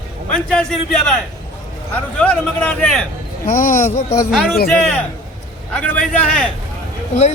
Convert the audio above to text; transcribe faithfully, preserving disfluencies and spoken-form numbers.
પંચ્યાસી રૂપિયા ભાઈ. સારું છે હો, રમકડા છે. હા, જો તાજું. સારું છે, આગળ વહી જાહે. લઈ.